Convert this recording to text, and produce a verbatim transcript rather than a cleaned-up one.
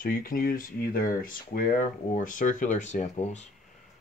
So you can use either square or circular samples.